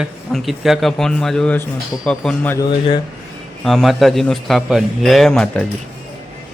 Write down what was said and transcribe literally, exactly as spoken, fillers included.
અંકિત કાકા ફોનમાં જોવે છે, મારા પપ્પા ફોનમાં જોવે છે. આ માતાજીનું સ્થાપન. જય માતાજી.